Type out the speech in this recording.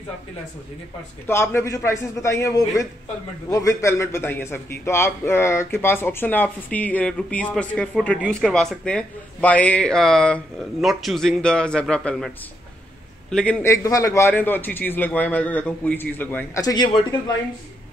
आपके लेस हो जाएंगे पर स्क्वायर। तो आपने अभी जो प्राइसेस बताई हैं वो विद पेलमेट बताई हैं सबकी। तो आप के पास ऑप्शन है, आप 50 rupees per square foot reduce करवा सकते हैं by not choosing the Zebra pelmets। लेकिन एक दफ़ा लगवा रहे हैं तो अच्छी चीज़ लगवाएं, मैं कहता हूँ पूरी चीज़ लगवाएं। अच्छा, ये वर्टिकल ब्लाइंड्स?